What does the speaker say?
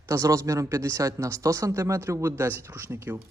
Та з розміром 50 на 100 см буде 10 рушників.